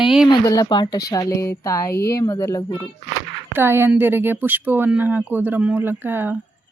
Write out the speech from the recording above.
ಮೊದಲ ಪಾಠಶಾಲೆ, ತಾಯಿಯೇ ಮೊದಲ ಗುರು. ತಾಯಂದಿರಿಗೆ ಪುಷ್ಪವನ್ನು ಹಾಕುವುದರ ಮೂಲಕ.